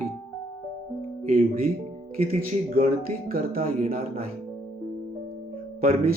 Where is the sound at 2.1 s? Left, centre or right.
Right.